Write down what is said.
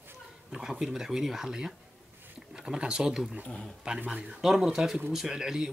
Marka waxaan ku yidhi madaxweynihii baa hadlaya, marka markaan soo duubno baan imaanaynaa. Dhowr mar oo taleefonka ugu soo celceliyey.